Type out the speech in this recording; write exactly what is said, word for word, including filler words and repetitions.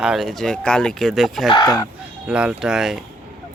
আর এই যে কালীকে দেখে একদম লালটায়।